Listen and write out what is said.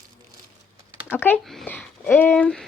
Ok.